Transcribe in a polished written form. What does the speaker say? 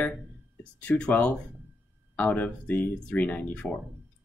It's 212 out of the 394.